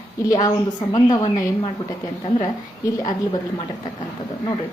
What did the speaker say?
ಇಲ್ಲಿ ಆ ಒಂದು ಸಂಬಂಧವನ್ನು ಏನು ಮಾಡಿಬಿಟ್ಟೈತೆ ಅಂತಂದ್ರೆ ಇಲ್ಲಿ ಅದಲು ಬದಲು ಮಾಡಿರ್ತಕ್ಕಂಥದ್ದು ನೋಡ್ರಿ.